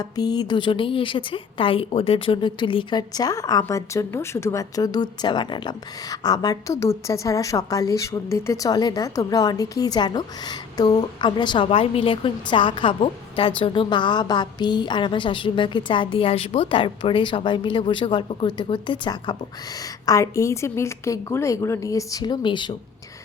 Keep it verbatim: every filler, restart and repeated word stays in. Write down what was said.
বাপি দুজনেই এসেছে, তাই ওদের জন্য একটু লিকার চা, আমার জন্য শুধুমাত্র দুধ চা বানালাম। আমার তো দুধ চা ছাড়া সকালে সন্ধ্যেতে চলে না, তোমরা অনেকেই জানো। তো আমরা সবাই মিলে এখন চা খাবো, তার জন্য মা, বাপি আর আমার শাশুড়ি মাকে চা দিয়ে আসবো, তারপরে সবাই মিলে বসে গল্প করতে করতে চা খাবো। আর এই যে মিল্ক কেকগুলো, এগুলো নিয়ে এসেছিলো মেশো।